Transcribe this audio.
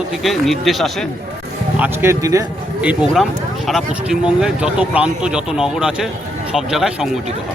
থেকে নির্দেশ আসে আজকের দিনে এই প্রোগ্রাম সারা পশ্চিমবঙ্গে যত প্রান্ত যত নগর আছে সব জায়গায় সংগঠিত হবে।